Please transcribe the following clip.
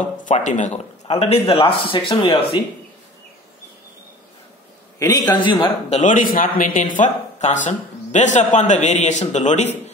40 megawatt. Already the last section we have seen. Any consumer, the load is not maintained for constant. Based upon the variation, the load is